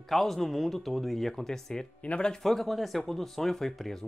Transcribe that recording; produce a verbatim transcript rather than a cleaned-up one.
O caos no mundo todo iria acontecer, e na verdade foi o que aconteceu quando o sonho foi preso.